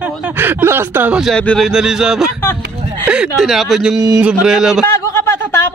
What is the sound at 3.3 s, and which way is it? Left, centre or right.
Speech, centre.